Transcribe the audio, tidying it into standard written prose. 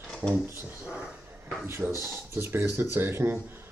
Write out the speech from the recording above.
Und ich weiß, das beste Zeichen